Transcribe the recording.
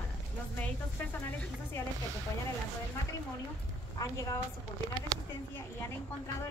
Los méritos personales y sociales que acompañan el lazo del matrimonio han llegado a su continua resistencia y han encontrado.